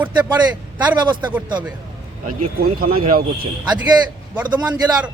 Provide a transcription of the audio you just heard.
করতে পারে তার ব্যবস্থা করতে হবে। আজকে কোন থানা ঘেরাও করছেন? আজকে বর্ধমান জেলার।